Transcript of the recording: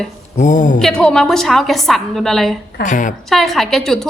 โอ้ แกโทรมาเมื่อเช้าแกสั่นจนอะไร ค่ะ ครับ ใช่ค่ะแกจุดธู